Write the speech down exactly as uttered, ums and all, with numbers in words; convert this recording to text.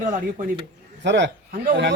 ಅಡಿಗೆ ಕೋಣಿ B. Sir. ಹಂಗ.